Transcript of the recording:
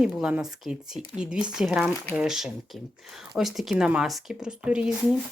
Була на скидці і 200 грам шинки. Ось такі намазки просто різні.